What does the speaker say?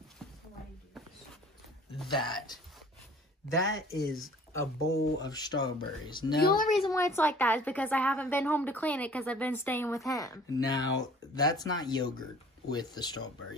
That is a bowl of strawberries. Now, the only reason why it's like that is because I haven't been home to clean it because I've been staying with him. Now, that's not yogurt with the strawberries.